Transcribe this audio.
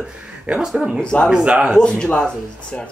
É umas coisas muito bizarras. Usaram O Poço assim. de Lázaro, certo?